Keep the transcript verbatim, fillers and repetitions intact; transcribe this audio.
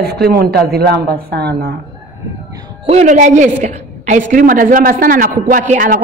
Ice cream nitazilamba sana. Huyo ndo dada Jessica. Ice cream atazilamba sana na kuku wake ala.